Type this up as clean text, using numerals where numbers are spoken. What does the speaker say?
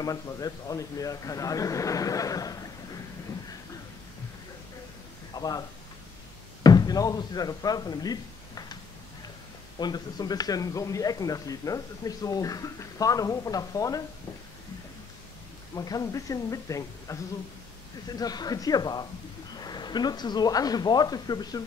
Manchmal selbst auch nicht mehr, keine Angst. Aber genauso ist dieser Refrain von dem Lied. Und das ist so ein bisschen so um die Ecken, das Lied, ne? Es ist nicht so Fahne hoch und nach vorne. Man kann ein bisschen mitdenken, also so ist interpretierbar. Ich benutze so andere Worte für bestimmte